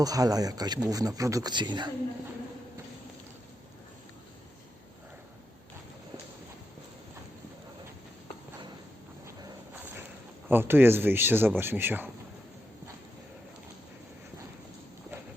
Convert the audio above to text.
Hala jakaś główna produkcyjna. O, tu jest wyjście, zobacz, misio.